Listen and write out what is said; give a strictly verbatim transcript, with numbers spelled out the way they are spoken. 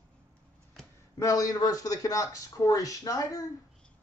Metal Universe for the Canucks, Cory Schneider.